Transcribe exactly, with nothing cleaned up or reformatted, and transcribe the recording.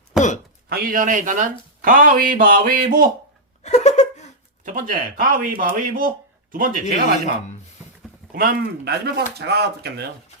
끝. 하기 전에 일단은 가위바위보. 첫 번째 가위바위보. 두 번째 제가 마지막. 그만 마지막 박스 제가 듣겠네요.